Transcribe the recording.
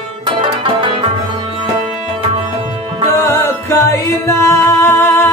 د کائنات.